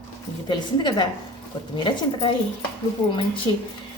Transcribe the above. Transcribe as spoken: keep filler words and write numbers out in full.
మీకు తెలిసింది కదా, కొత్తిమీర చింతకాయ పులుపు మంచి.